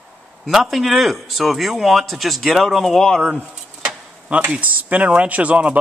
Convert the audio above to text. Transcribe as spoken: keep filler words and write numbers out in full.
Nothing to do. So if you want to just get out on the water and not be spinning wrenches on a boat,